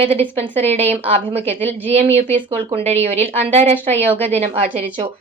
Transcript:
ഡിസ്പെൻസറിയുടെയും ആഭിമുഖ്യത്തിൽ GMUP school കുണ്ടഴിയൂരിൽ അന്താരാഷ്ട്ര യോഗ ദിനം ആചരിച്ചു.